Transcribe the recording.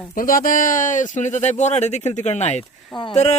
परंतु आता सुनीताताई बोराडे देखील तिकडनं आहेत, तर.